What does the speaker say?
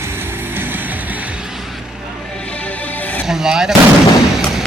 คนร้ายนะ